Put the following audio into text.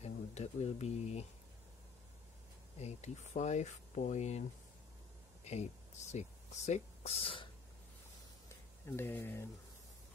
And that will be 85.866, and then.